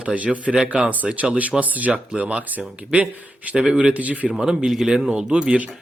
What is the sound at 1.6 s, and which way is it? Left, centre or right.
Speech, right.